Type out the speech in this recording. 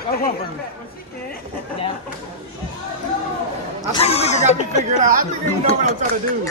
Yeah. I think this nigga got me figured out. I think he know what I'm trying to do.